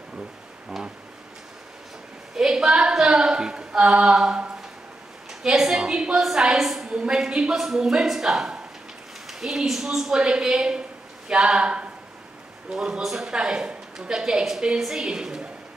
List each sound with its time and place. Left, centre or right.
2.3 s a woman's voice: centre
5.4 s a sound: centre
5.9 s a woman's voice: centre
6.2 s a woman's voice: centre